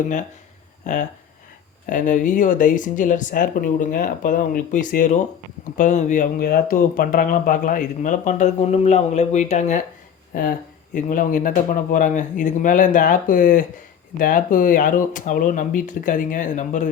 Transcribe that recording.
இந்த வீடியோவை தயவு செஞ்சு எல்லோரும் ஷேர் பண்ணி விடுங்க. அப்போ தான் அவங்களுக்கு போய் சேரும். அப்போ தான் அவங்க ஏதாச்சும் பண்ணுறாங்களா பார்க்கலாம். இதுக்கு மேலே பண்ணுறதுக்கு ஒன்றும் இல்லை, அவங்களே போயிட்டாங்க. இதுக்கு மேலே அவங்க என்னத்த பண்ண போகிறாங்க? இதுக்கு மேலே இந்த ஆப்பு யாரும் அவ்வளோ நம்பிட்டு இருக்காதீங்க. இது நம்புறது.